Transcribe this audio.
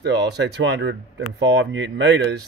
I'll say 205 Newton meters.